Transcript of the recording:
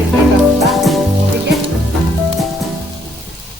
ഉണ്ട് കേട്ടോ. നോക്കിക്കേ.